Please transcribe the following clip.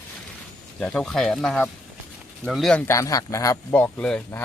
ใหญ่เท่าแขนนะครับ แล้วเรื่องการหักนะครับ บอกเลยนะ